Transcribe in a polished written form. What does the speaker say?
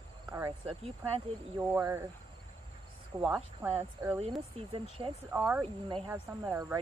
All right, so if you planted your squash plants early in the season, chances are you may have some that are ready.